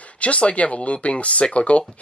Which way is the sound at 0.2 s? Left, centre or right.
Left.